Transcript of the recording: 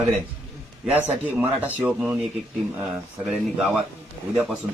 सगळ्यांची. यासाठी मराठा सेवक म्हणून एक एक टीम सगळ्यांनी गावात उद्यापासून.